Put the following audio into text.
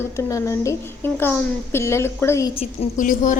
అడుగుతున్నానండి. ఇంకా పిల్లలకు కూడా ఈ పులిహోర.